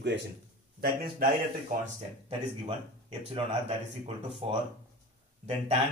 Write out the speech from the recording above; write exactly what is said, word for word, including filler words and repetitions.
Equation. That means dielectric constant that is given epsilon r, that is equal to four. Then tan.